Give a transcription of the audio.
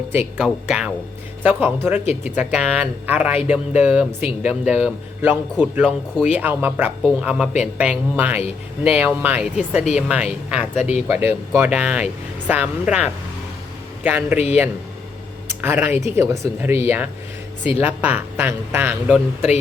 เจกต์เก่าๆ เจ้าของธุรกิจกิจการอะไรเดิมๆ สิ่งเดิมๆ ลองขุดลองคุยเอามาปรับปรุงเอามาเปลี่ยนแปลงใหม่ แนวใหม่ทฤษฎีใหม่อาจจะดีกว่าเดิมก็ได้สำหรับ การเรียน อะไรที่เกี่ยวกับสุนทรียะ ศิลปะต่างๆ ดนตรี